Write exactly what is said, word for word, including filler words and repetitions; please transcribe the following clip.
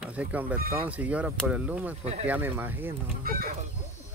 Así que don Betón, si llora por el humo es porque ya me imagino.